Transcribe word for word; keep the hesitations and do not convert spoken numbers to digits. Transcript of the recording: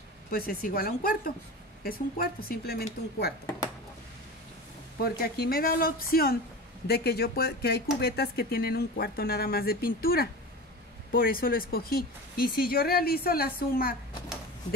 Pues es igual a un cuarto. Es un cuarto, simplemente un cuarto. Porque aquí me da la opción de que yo puedo, que hay cubetas que tienen un cuarto nada más de pintura. Por eso lo escogí. Y si yo realizo la suma